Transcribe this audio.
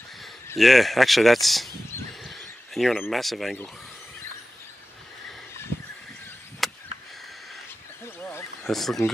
Yeah, actually that's... And you're on a massive angle. That's looking good.